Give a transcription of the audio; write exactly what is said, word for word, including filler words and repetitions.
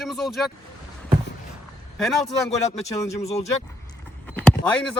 Olacak. Penaltıdan gol atma challenge'ımız olacak. Aynı